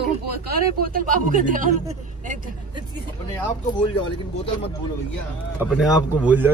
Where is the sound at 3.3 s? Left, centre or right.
Centre.